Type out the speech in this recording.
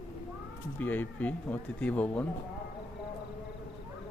VIP অতিথি ভবন।